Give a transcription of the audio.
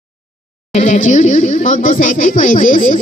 Gratitude of the sacrifices.